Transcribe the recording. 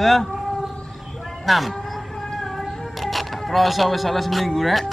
Ke 6. Gak kroso wis oleh seminggu, rek.